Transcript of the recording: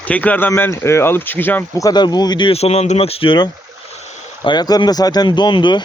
Tekrardan ben alıp çıkacağım. Bu kadar, bu videoyu sonlandırmak istiyorum. Ayaklarım da zaten dondu.